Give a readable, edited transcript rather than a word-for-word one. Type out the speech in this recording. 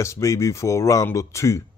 Maybe for a round or two.